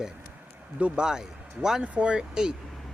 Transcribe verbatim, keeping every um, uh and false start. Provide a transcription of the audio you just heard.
Dubai, one four eight.